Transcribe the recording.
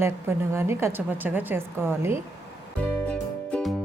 లేకపోయినా కానీ కచ్చపచ్చగా చేసుకోవాలి.